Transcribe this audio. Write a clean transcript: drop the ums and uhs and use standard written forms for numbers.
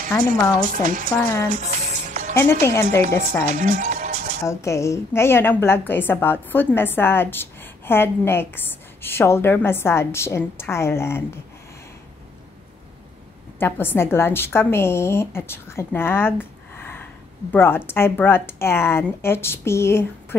Animals and plants, anything under the sun. Okay, ngayon ang vlog ko is about foot massage, head, neck, shoulder massage in Thailand. Tapos nag-lunch kami at saka I brought an HP.